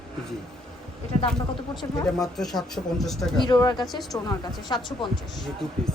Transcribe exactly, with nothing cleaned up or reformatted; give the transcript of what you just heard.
জি। এটার দামটা কত পড়ছে ভাই? এটা মাত্র সাতশো পঞ্চাশ টাকা। মিরর কাছে, স্টোন ওয়ার্ক আছে, সাতশো পঞ্চাশ। জি, টু পিস।